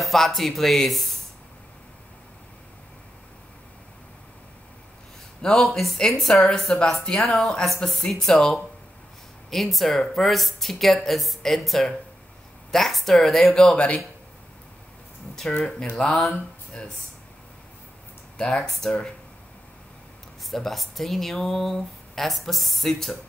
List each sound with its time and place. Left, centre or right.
0.0 s speech: centre
5.4 s speech: centre
13.6 s speech: centre
15.4 s speech: centre
18.4 s speech: left
20.5 s speech: centre